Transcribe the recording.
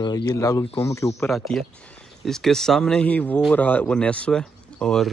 ये लागो कोमो के ऊपर आती है। इसके सामने ही वो रहा, वो नेसो है और।